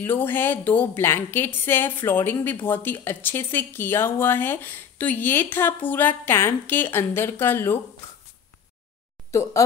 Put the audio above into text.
है, दो ब्लैंकेट्स है, फ्लोरिंग भी बहुत ही अच्छे से किया हुआ है। तो ये था पूरा कैंप के अंदर का लुक। तो अब।